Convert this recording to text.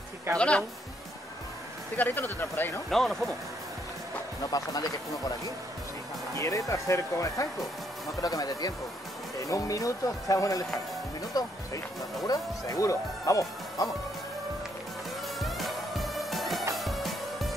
Perdona. Cigarrito no tendrás por ahí, ¿no? No, no fumo. No pasa nadie que fume por aquí. Si quieres te acerco a un estanco. No creo que me dé tiempo. En un minuto estamos en el estanco. ¿Un minuto? Sí. ¿Lo aseguras? Seguro. Vamos. Vamos.